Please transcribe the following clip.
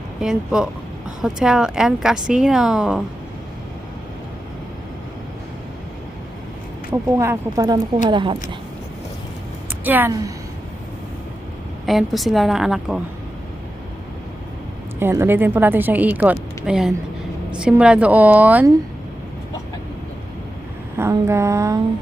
Ayan po. Hotel and Casino. Upo nga ako para makuha lahat. Yan. Ayan po sila ng anak ko. Ayan, ulitin po natin siyang ikot. Ayan. Simula doon hanggang